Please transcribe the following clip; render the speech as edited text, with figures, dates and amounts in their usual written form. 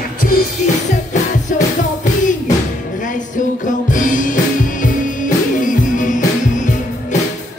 Tout ce qui se passe au camping reste au camping.